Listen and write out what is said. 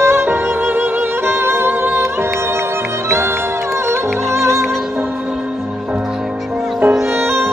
(no speech)